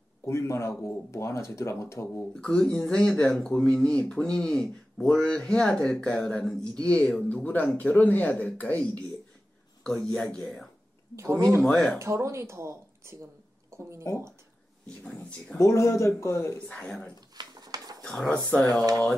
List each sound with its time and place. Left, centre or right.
0.2 s speech: left
2.3 s speech: centre
9.8 s speech: centre
11.1 s speech: right
15.6 s speech: left
16.5 s speech: centre
17.4 s a sound: right
18.0 s speech: centre
18.7 s speech: right